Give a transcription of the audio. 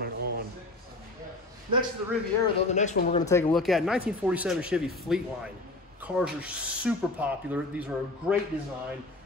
And on. Next to the Riviera, though, the next one we're going to take a look at, 1947 Chevy Fleetline. Cars are super popular. These are a great design.